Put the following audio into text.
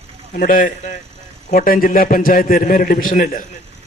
നമ്മുടെ കോട്ടയം ജില്ലാ പഞ്ചായത്ത് എരുമേലി ഡിവിഷനിൽ.